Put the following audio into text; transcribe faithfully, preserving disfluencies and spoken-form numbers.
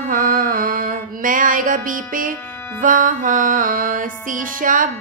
मैं आएगा बी पे, वहाँ, सी शार्प।